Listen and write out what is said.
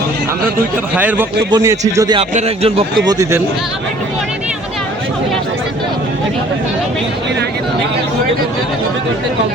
আমরা দুইটা ভাইয়ের বক্তব্য নিয়েছি, যদি আপনারা একজন বক্তব্য দিতেন। আমরা একটু পরে দিই, আমাদের আরো সবাই আসতেছে তো।